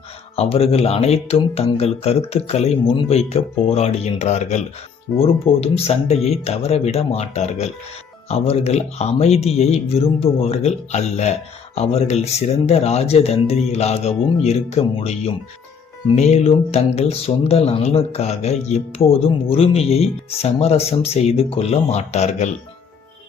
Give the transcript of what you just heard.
அவர்கள் அனைத்தும் தங்கள் கருத்துக்களை முன்வைக்க போராடுகின்றார்கள். ஒருபோதும் சண்டையை தவறவிட மாட்டார்கள். அவர்கள் அமைதியை விரும்புபவர்கள் அல்ல. அவர்கள் சிறந்த இராஜதந்திரிகளாகவும் இருக்க முடியும். மேலும் தங்கள் சொந்த நலனுக்காக எப்போதும் உரிமையை சமரசம் செய்து கொள்ள மாட்டார்கள்.